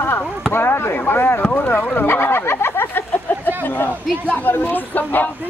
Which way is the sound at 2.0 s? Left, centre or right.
Left.